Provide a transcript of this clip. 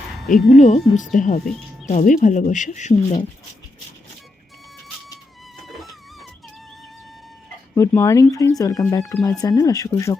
এগুলো বুঝতে হবে, তবে ভালোবাসা সুন্দর। Good morning friends, welcome back to my channel. আশা করি সকলে।